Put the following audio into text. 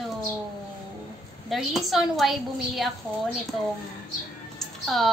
So, the reason why bumili ako nitong